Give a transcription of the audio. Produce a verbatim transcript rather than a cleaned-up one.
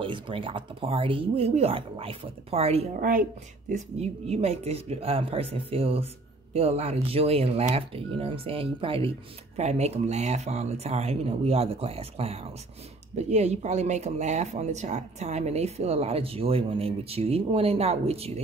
Always bring out the party. We, we are the life of the party, all right? This you, you make this um, person feels feel a lot of joy and laughter. You know what I'm saying? You probably, probably make them laugh all the time. You know, we are the class clowns. But yeah, you probably make them laugh on the time, and they feel a lot of joy when they with you. Even when they're not with you.